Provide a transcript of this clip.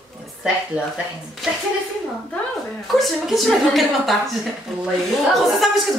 طحت، لا طحت، طحت نسيمة. ضروري. كلشي، ما كاينش واحد باقي ما طاحش. والله. خصوصا فاش.